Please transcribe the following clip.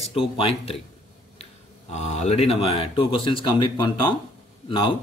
2.3. Already நம்ம 2 questions complete பண்ணிட்டோம். Now.